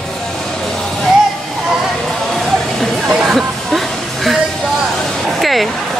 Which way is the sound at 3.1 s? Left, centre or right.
Centre.